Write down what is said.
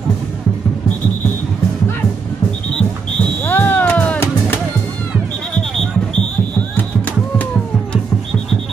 Lên.